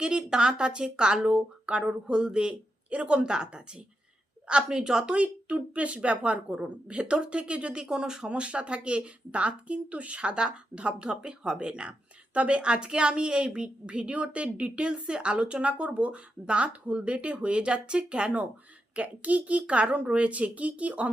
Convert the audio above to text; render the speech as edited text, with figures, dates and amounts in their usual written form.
দাঁত আছে কালো, কারোর হলদে, এরকম দাঁত আছে। আপনি যতই টুথপেস্ট ব্যবহার করুন, ভেতর থেকে যদি কোনো সমস্যা থাকে দাঁত কিন্তু সাদা ধপধপে হবে না। তবে আজকে আমি এই ভিডিওতে ডিটেলসে আলোচনা করব দাঁত হলদেটে হয়ে যাচ্ছে কেন, কি কি কারণ রয়েছে, কি কি।